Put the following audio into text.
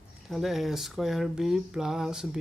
তাহলে A square B plus B.